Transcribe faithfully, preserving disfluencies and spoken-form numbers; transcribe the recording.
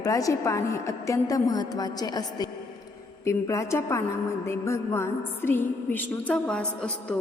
पिंपळाचे पान हे अत्यंत महत्त्वाचे असते. पिंपळाच्या पानामध्ये भगवान श्री विष्णूचा वास असतो.